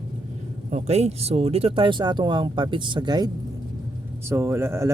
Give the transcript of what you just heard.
Okay, so dito tayo sa atong ang papitsa guide. So